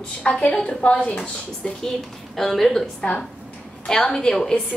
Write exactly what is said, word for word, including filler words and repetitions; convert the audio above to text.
Aquele outro pó, gente, esse daqui é o número dois, tá? Ela me deu esse.